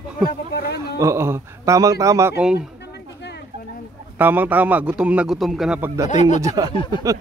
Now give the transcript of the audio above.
Oo. Tamang-tama, gutom na gutom ka na pagdating mo dyan.